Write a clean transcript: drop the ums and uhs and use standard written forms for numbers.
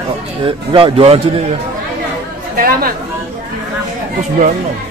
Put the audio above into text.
Oh, enggak, jualan sini ya. Udah lama. Oh, 96.